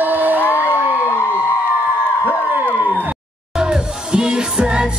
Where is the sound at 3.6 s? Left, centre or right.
Right.